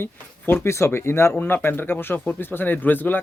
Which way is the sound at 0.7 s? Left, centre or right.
Left.